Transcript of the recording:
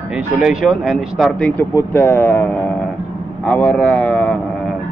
Insulation and starting to put our